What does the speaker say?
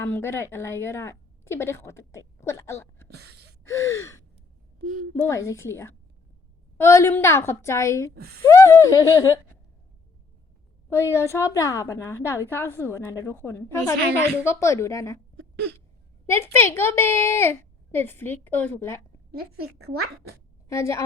ำก็ได้อะไรก็ได้ ที่ไม่ได้ขอตั้งแต่คนละอะไร บ่ไหวจะเคลียร์ เออ ลืมดาบขอบใจ เฮ้ย เราชอบดาบอะนะ ดาบพิฆาตอสูรนะทุกคน ถ้าใครไม่เคยดูก็เปิดดูได้นะ Netflix ก็เบ Netflix เออ ถูกแล้ว Netflix what? เราจะเอา